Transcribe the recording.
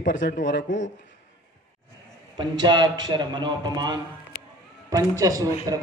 Percent వరకు. పంచాక్షర మనోపమాన్ పంచసూత్ర.